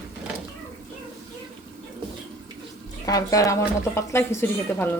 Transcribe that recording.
কার কার আমার মতো পাতলা খিচুড়ি খেতে ভালো।